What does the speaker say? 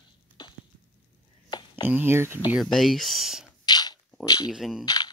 And here could be your base, or even